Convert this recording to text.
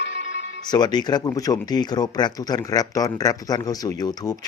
สวัสดีครับคุณผู้ชมที่เคารพรักทุกท่านครับต้อนรับทุกท่านเข้าสู่ YouTube.